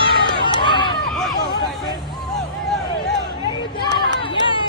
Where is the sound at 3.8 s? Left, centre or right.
Centre.